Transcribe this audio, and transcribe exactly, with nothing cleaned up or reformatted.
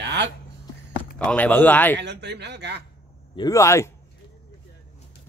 Con này bự rồi. Lên tim nữa kìa. Dữ rồi.